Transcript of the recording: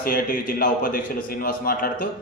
CITU జిల్లా ఉపాధ్యక్షులు శ్రీనివాస్ మాట్లాడుతూ.